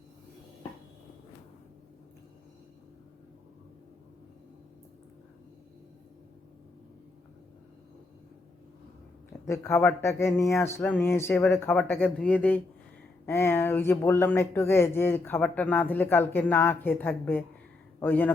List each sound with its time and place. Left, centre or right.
9.5 s speech: centre